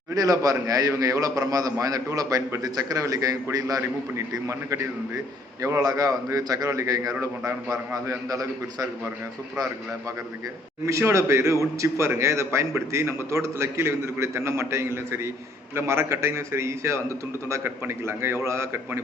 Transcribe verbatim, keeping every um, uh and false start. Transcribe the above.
வீடியோவில் பாருங்க, இவங்க எவ்வளோ பிரமாதமாக இந்த டூலை பயன்படுத்தி சக்கரவள்ளி கிழங்கு கொடியெல்லாம் ரிமூவ் பண்ணிட்டு மண்ணுக்கடியிலிருந்து எவ்வளோ அழகாக வந்து சக்கரவள்ளி கிழங்கு அறுவடை பண்ணுறாங்கன்னு பாருங்க. அது எந்த அளவுக்கு பெருசாக இருக்குது பாருங்க, சூப்பராக இருக்குல்ல பார்க்கறதுக்கு. மிஷினோட பேர் உட் சிப்பருங்க. இதை பயன்படுத்தி நம்ம தோட்டத்தில் கீழே வந்துருக்கக்கூடிய தென்னை மட்டைங்களும் சரி, இல்லை மரக்கட்டைங்களும் சரி, ஈஸியாக வந்து துண்டு துண்டாக கட் பண்ணிக்கலாங்க. எவ்வளோ அழகாக கட் பண்ணி.